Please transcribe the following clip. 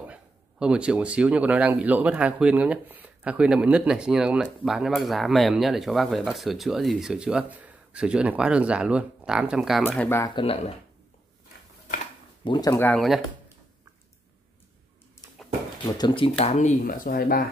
Hơn 1 triệu một xíu, nhưng con nó đang bị lỗi mất hai khuyên các nhé. Hai khuyên đang bị nứt này, xin là hôm nay bán cho bác giá mềm nhá, để cho bác về bác sửa chữa gì thì sửa chữa. Sửa chữa này quá đơn giản luôn. 800k mã 23, cân nặng này 400g có nhá. 1.98 ni mã số 23.